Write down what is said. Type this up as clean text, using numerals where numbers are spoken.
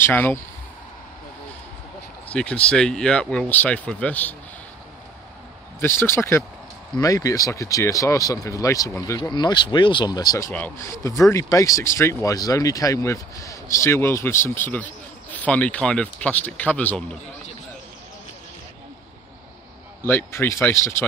Channel. So you can see, yeah, we're all safe with this. This looks like a, maybe it's like a GSI or something, the later one, but it's got nice wheels on this as well. The really basic Streetwises only came with steel wheels with some sort of funny kind of plastic covers on them. Late pre-facelift.